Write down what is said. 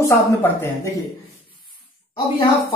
साथ में पढ़ते हैं। देखिए अब यहाँ।